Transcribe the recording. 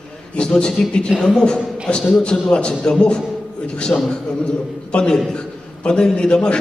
Из 25 домов остается 20 домов этих самых панельных. Панельные дома.